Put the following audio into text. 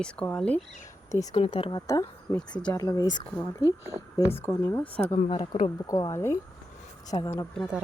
తీసుకోవాలి. తీసుకున్న తర్వాత మిక్సీ జార్లో వేసుకోవాలి. వేసుకొని సగం వరకు రుబ్బుకోవాలి. సగం రుబ్బిన తర్వాత.